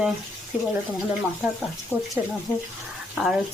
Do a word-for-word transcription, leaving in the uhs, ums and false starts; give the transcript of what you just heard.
কী বলে তোমাদের মাথা কাজ করছে না গো। আর।